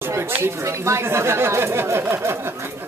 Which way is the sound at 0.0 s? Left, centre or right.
Right.